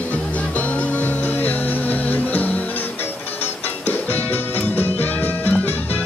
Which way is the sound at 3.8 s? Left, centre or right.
Left.